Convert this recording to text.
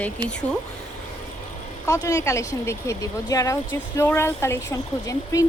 কিছু কটনের কালেকশন দেখিয়ে দিব। যারা হচ্ছে ফ্লোরাল কালেকশন খুঁজেন, প্রিন্ট।